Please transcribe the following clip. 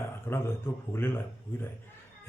आकडा जो आहे तो फुगलेला आहे, फुगीर आहे.